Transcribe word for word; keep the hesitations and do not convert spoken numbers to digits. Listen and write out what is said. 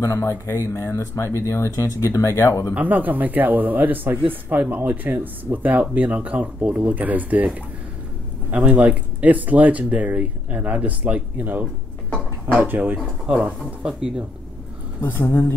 And I'm like, hey, man, this might be the only chance you get to make out with him. I'm not gonna make out with him. I just, like, this is probably my only chance without being uncomfortable to look at his dick. I mean, like, it's legendary, and I just, like, you know. All right, Joey, hold on. What the fuck are you doing? Listening to